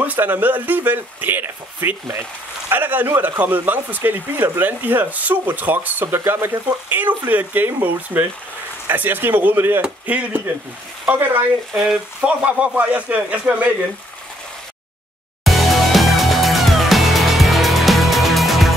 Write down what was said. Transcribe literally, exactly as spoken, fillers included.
Modstander med alligevel. Det er da for fedt, mand. Allerede nu er der kommet mange forskellige biler, blandt andet de her Super Trucks, som der gør, at man kan få endnu flere game modes med. Altså, jeg skal hjem og rode med det her hele weekenden. Okay, drenge, øh, forfra, forfra, jeg skal, jeg skal være med igen.